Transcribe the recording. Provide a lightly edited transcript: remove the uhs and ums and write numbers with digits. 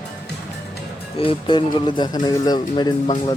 এই পেনগুলো দেখেন, এগুলো মেড ইন Bangladesh.